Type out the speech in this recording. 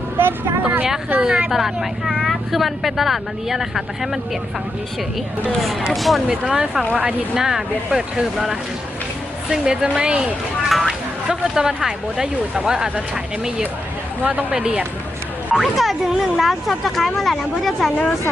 ตรงเนี้ยคือตลาดใหม่ คือมันเป็นตลาดมารีนะคะ แต่แค่มันเปลี่ยนฝั่งเฉยๆ ทุกคนเบสจะเล่าให้ฟังว่าอาทิตย์หน้าเบสเปิดเทอมแล้วนะ ซึ่งเบสจะไม่ ก็คือจะมาถ่ายโบสได้อยู่ แต่ว่าอาจจะถ่ายได้ไม่เยอะ เพราะว่าต้องไปเรียน ถ้าเกิดถึง1 ล้าน subscribe เมื่อไหร่นะโบจะใส่ไดโนเสาร์